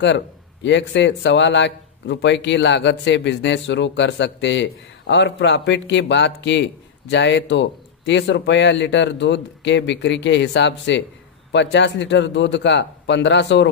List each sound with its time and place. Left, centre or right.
0.0 s speech: left